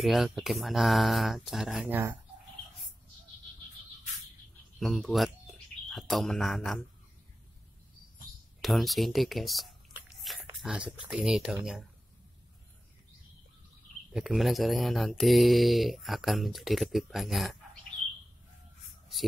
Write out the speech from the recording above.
Tutorial bagaimana caranya membuat atau menanam daun sainte guys. Nah, seperti ini daunnya. Bagaimana caranya nanti akan menjadi lebih banyak.